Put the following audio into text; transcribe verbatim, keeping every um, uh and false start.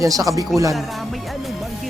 Yan sa Kabikulan.